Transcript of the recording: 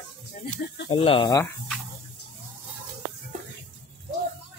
อ๋อเหรอ